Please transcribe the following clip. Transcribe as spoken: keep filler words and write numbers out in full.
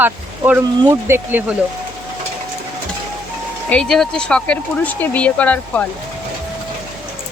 ওর mood দেখলে হলো। এই যে হচ্ছে শখের পুরুষকে বিয়ে করার ফল।